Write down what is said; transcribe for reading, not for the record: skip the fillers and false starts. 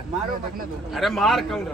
अरे मार कौन?